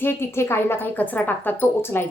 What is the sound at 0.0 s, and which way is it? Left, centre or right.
Speech, left.